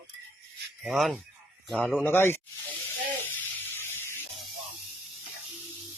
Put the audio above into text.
Yan. Nahalo na guys.